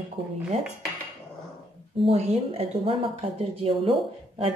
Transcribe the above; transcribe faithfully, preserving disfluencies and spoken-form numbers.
المكونات. المهم هادو هما المقادير ديالو.